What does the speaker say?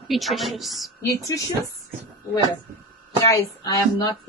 Nutritious. Nutritious? Well, guys, I am not.